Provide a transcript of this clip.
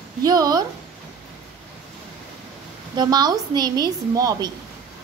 Here the mouse name is Moby.